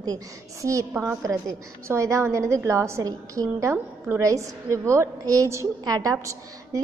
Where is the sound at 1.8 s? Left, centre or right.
Right.